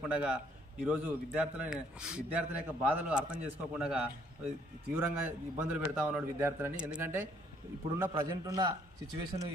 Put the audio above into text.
ఈరోజు విద్యార్థుల యొక్క బాధలు అర్థం చేసుకోకుండా తీవ్రంగా ఇబ్బందులు పెడతా ఉన్నాడు విద్యార్థులని. ఎందుకంటే ఇప్పుడున్న ప్రజెంట్ ఉన్న సిచ్యువేషన్.